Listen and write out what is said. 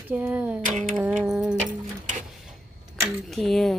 Cha. Thiab.